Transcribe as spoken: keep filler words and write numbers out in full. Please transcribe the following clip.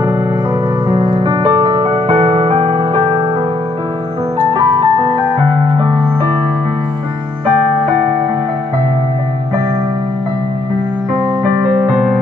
(no speech)